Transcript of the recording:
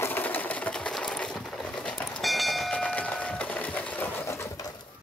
(no speech)